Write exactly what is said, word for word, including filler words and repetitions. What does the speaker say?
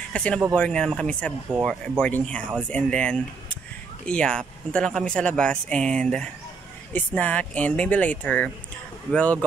Kasi naboboring na naman kami sa boarding house. And then, yeah, punta lang kami sa labas and snack, and maybe later, we'll go.